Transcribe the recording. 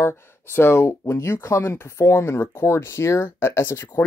So when you come and perform and record here at Essex Recording